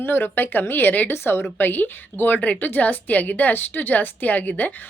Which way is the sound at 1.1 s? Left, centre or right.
Left.